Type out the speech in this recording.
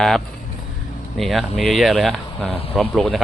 ครับ นี่ฮะมีเยอะแยะเลยฮะพร้อมปลูกนะครับ